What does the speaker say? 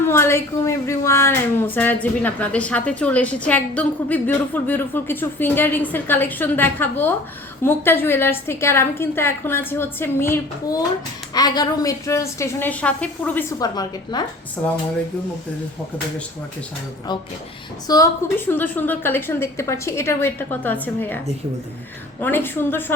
আসসালামু আলাইকুম এভরিওয়ান, আমি মুসারাত জেবিন আপনাদের সাথে চলে এসেছি। একদম খুবই বিউটিফুল বিউটিফুল কিছু ফিঙ্গার রিংসের কালেকশন দেখাবো মুক্তা জুয়েলার্স থেকে। আর আমি কিন্তু এখন আছি হচ্ছে মিরপুর 11 মেট্রো স্টেশনের সাথে পূরবী সুপার মার্কেট, না? আসসালামু আলাইকুম, মুক্তাদির পক্ষ থেকে সবাইকে স্বাগত। ওকে, সো খুবই সুন্দর সুন্দর কালেকশন দেখতে পাচ্ছি। এটার ওয়েটটা কত আছে ভাইয়া? দেখে বলতে পারি। অনেক সুন্দর।